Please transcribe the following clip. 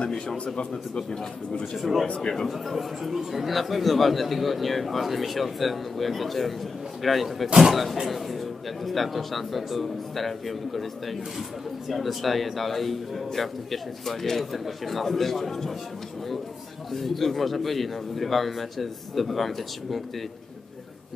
Miesiące, ważne tygodnie dla twojego życia piłkarskiego. Na pewno ważne tygodnie, ważne miesiące, no bo jak zacząłem granie to w Ekstraklasie, no to jak dostałem tą szansę, to starałem się ją wykorzystać. Dostaję dalej, gram w tym pierwszym składzie, jestem w 18. No, cóż można powiedzieć, no, wygrywamy mecze, zdobywamy te 3 punkty.